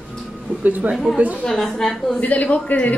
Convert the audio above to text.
Fokus cepat, fokus. Dia tak boleh fokus. Dia.